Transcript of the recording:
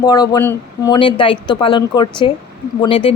বড় বোন মনের দায়িত্ব পালন করছে, বোনেদের।